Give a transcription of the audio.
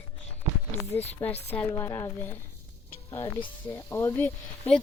Bizde Supercell var abi. Abisi. Abi.